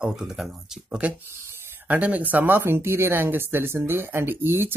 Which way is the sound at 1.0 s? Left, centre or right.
Centre.